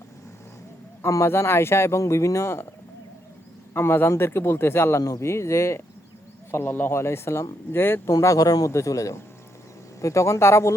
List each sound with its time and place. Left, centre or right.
1.0 s speech: left
3.8 s a man's voice: left
4.9 s speech: left
6.5 s a man's voice: left
6.9 s a man's voice: left
8.2 s a man's voice: left